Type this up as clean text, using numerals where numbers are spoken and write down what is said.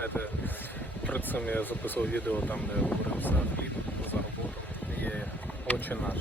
Знаєте, перед цим я записував відео там, де я говорив за хліб, за роботу. Є «Отче наш».